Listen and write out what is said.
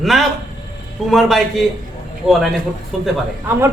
না তোমার বাইকে ও লাইনে চলতে পারে। আমার।